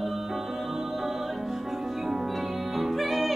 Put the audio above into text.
You've been.